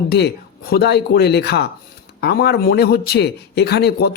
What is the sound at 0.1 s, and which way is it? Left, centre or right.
Speech, left.